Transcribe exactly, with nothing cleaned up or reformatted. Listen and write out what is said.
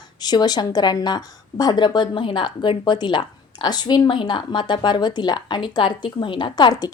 शिवशंकरांना, भाद्रपद महिना गणपतीला, अश्विन महिना माता पार्वतीला आणि कार्तिक महिना कार्तिक.